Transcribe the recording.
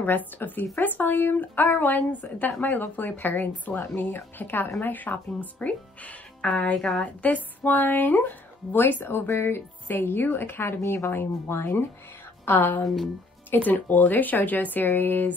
The rest of the first volumes are ones that my lovely parents let me pick out in my shopping spree. I got this one, Voiceover Seiyuu Academy Volume 1. It's an older shoujo series.